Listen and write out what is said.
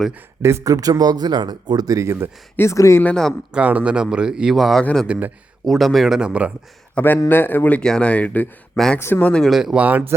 Description ബോക്സിലാണ് കൊടുത്തിരിക്കുന്നത്. ഈ സ്ക്രീനിൽ കാണുന്ന നമ്പർ ഈ വാഹനത്തിന്റെ ഉടമയുടെ നമ്പറാണ്. അപ്പോൾ എന്നെ വിളിക്കാനായിട്ട് മാക്സിമം നിങ്ങൾ വാട്സാപ്പ്.